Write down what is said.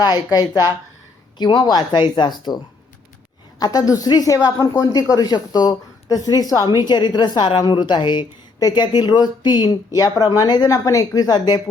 ऐकायचा किंवा वाचायचा असतो. आता दुसरी सेवा आपण कोणती करू शकतो? तर श्री स्वामी चरित्र सारामृत आहे, त्याच्यातील रोज 3 याप्रमाणे जर आपण 21 अध्याय.